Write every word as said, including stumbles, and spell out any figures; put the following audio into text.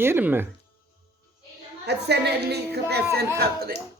Yiyelim mi? Hadi sen elini yıka, ben seni kaldırayım.